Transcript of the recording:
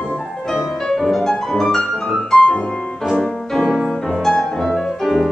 (no speech)